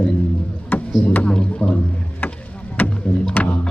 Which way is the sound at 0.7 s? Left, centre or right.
Left.